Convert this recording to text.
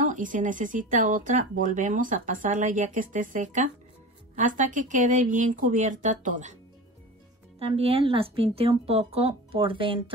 Y si necesita otra, volvemos a pasarla ya que esté seca hasta que quede bien cubierta toda. También las pinté un poco por dentro.